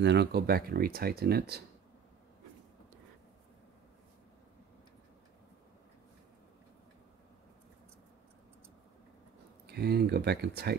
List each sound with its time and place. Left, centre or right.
0.0 s speech: right
9.7 s speech: right